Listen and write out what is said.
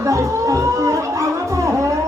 ได้เสียใจแล้วโอ้โห